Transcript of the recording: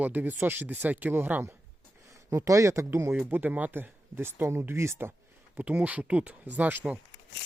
960 кг. Ну, той, я так думаю, буде мати десь тонну 200, бо тому що тут значно.